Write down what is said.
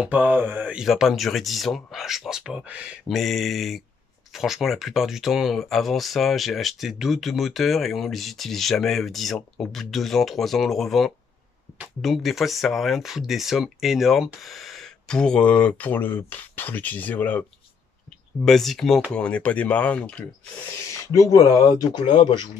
Pas, il va pas me durer 10 ans, je pense pas. Mais franchement, la plupart du temps, avant ça, j'ai acheté d'autres moteurs et on les utilise jamais 10 ans. Au bout de 2 ans, 3 ans, on le revend. Donc des fois, ça sert à rien de foutre des sommes énormes pour l'utiliser, voilà, basiquement, quoi. On n'est pas des marins non plus. Donc voilà, bah, je vous